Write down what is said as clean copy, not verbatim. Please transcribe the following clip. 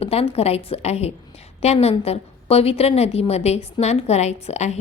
दान करायचं आहे. त्यानंतर पवित्र नदीमध्ये स्नान करायचं आहे.